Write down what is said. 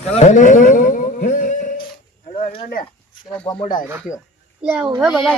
હેડો હેડો લે, પેલો ગમો ડાયરો થયો. લે હવે બધા.